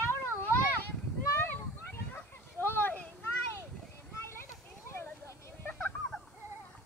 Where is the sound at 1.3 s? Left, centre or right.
Left.